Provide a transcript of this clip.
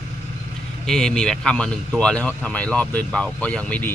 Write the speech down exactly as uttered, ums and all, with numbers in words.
เอ๊ะมี vacuum มาหนึ่งตัวแล้วทำไมรอบเดินเบาก็ยังไม่ดี